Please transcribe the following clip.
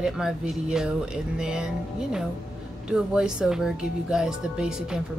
Edit my video and then, you know, do a voiceover, give you guys the basic information.